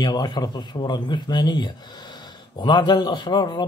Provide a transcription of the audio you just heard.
وأشرف الصورة الجسمانية ومعدن الأسرار.